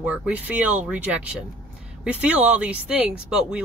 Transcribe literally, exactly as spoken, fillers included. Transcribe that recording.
Work. We feel rejection. We feel all these things, but we